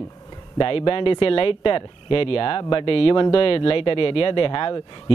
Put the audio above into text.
The I band is a lighter area, but even though a lighter area, they have